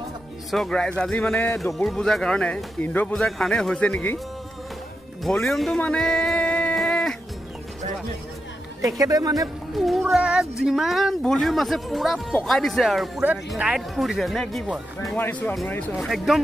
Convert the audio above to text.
চ' ৰাইজ, আজি মানে ডবুৰ পূজাৰ কাৰণে, ইন্দ্ৰ পূজাৰ কাৰণে হৈছে নেকি, ভলিউমটো মানে তেখেতে মানে পুৰা যিমান ভলিউম আছে পুৰা পকাই দিছে আৰু পুৰা টাইট কৰি দিছে নে কি কোৱা? নোৱাৰিছোঁ আৰু, নোৱাৰিছোঁ আৰু। একদম।